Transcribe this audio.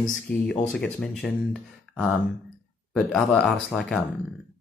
Also gets mentioned, but other artists like